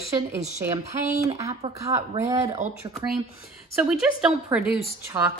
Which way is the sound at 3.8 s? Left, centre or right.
Centre.